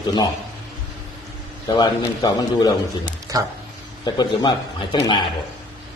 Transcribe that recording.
ตัวนอก แต่ว่า19มันอยู่แล้วจังซี่นะ ครับ แต่เพิ่นจะมาให้ตั้งหน้าบ่